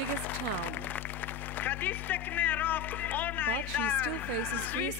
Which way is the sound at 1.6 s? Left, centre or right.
Left.